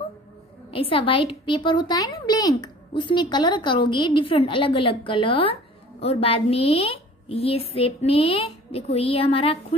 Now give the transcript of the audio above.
ऐसा white paper होता है ना ब्लैंक, उसमें कलर करोगे डिफरेंट अलग अलग कलर, और बाद में ये शेप में देखो ये हमारा।